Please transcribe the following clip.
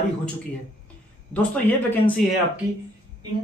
हो चुकी है। दोस्तों ये वैकेंसी है आपकी।